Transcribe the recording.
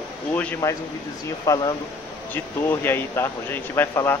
Hoje mais um videozinho falando de torre aí, tá? Hoje a gente vai falar